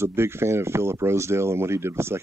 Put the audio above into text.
A big fan of Philip Rosedale and what he did with